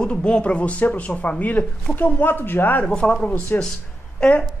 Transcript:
Bom para você, para sua família, porque o Moto Diário, vou falar para vocês, é